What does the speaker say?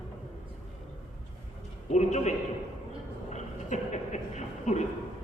오른쪽, 왼쪽? 오른쪽.